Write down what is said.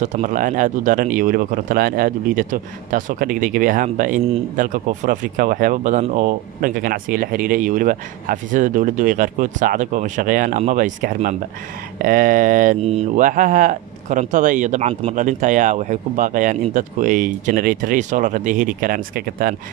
Tamar la-aan aada u daran iyo weliba koronto la-aan aada u liidato, taasoo ka dhigday gebi ahaanba in dalka Koonfur Afrika waxyaabo badan oo dhanka ganacsiga la xiriira iyo weliba xafiisyada dowladdu ay qaarkood saacado kooban shaqeeyaan amaba iska xirmaanba. Waaxaha korontada iyo dabcan tamar dhalinta ayaa waxay ku baaqayaan in dadku ay generator solar hadday heli karaan iska gataan.